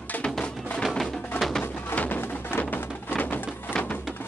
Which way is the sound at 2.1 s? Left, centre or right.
Left.